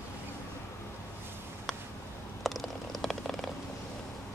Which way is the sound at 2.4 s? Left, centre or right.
Centre.